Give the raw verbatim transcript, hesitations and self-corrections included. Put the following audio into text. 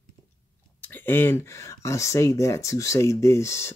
And I say that to say this.